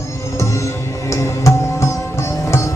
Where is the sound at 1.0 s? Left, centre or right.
Left.